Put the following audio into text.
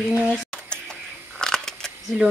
Зеленый.